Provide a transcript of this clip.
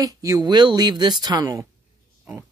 You will leave this tunnel.